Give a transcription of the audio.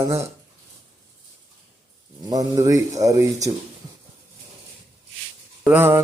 മന്ത്രി അറിയിച്ചു.